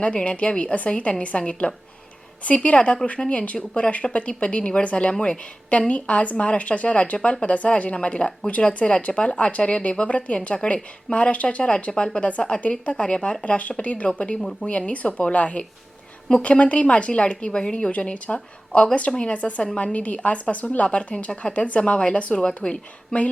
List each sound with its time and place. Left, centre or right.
0.0 s speech: left
10.5 s speech: left
11.1 s speech: left
13.4 s speech: left